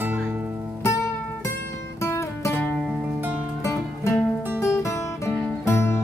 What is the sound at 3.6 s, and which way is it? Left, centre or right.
Music, left.